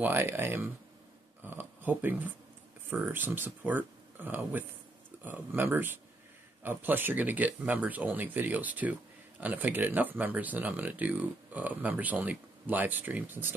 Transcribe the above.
Why I am hoping for some support with members. Plus, you're going to get members-only videos too. And if I get enough members, then I'm going to do members-only live streams.